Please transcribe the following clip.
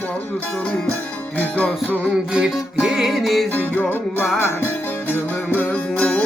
Olsun, düz olsun gittiğiniz yollar, yılınız.